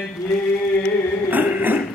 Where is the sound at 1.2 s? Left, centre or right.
Right.